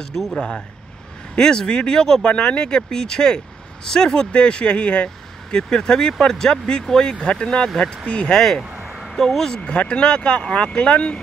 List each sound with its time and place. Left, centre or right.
0.1 s speech: centre
0.4 s speech: centre
8.4 s speech: centre
9.0 s a sound: centre
9.6 s speech: left